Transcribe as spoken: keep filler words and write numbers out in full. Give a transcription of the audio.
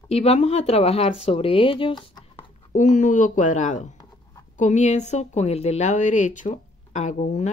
Y vamos a trabajar sobre ellos un nudo cuadrado. Comienzo con el del lado derecho, hago una